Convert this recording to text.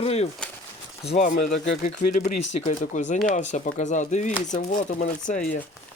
З вами так як еквілібристикою такою зайнявся, показав, дивіться, от у мене це є.